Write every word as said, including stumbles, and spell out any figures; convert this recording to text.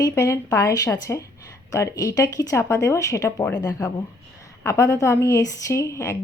পারেন পায়েস আছে, তো আর এইটা কি চাপা দেওয়া সেটা পরে দেখাবো। আপাতত আমি এসছি এক।